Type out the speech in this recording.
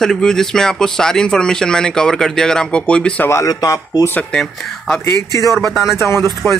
Review जिसमें आपको सारी इन्फॉर्मेशन मैंने कवर कर दिया। अगर आपको कोई भी सवाल हो तो आप पूछ सकते हैं। अब एक चीज़ और बताना चाहूँगा दोस्तों,